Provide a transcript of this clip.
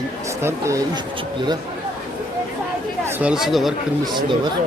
Stand 3,5 lira. Sarısı da var, kırmızısı da var.